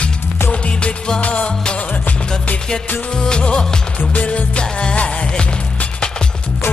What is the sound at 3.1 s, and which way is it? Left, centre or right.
Music, left.